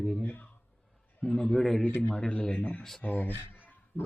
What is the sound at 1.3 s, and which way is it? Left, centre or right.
Speech, centre.